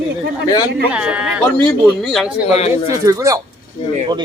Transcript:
แม่น คนมีบุญมีหยังซื้อแบบนี้ซื้อถือก็แล้ว